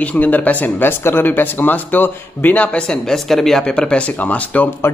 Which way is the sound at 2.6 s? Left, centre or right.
Left.